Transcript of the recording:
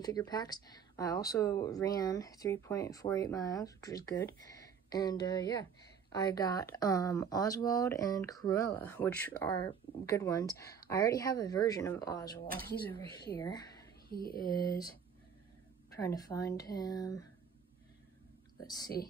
Figure packs. I also ran 3.48 miles, which was good. And yeah, I got Oswald and Cruella, which are good ones. I already have a version of Oswald. He's over here. He is, I'm trying to find him. Let's see.